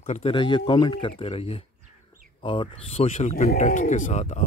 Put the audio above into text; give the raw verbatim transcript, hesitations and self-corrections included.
करते रहिए, कमेंट करते रहिए और सोशल कंटेक्ट के साथ आप।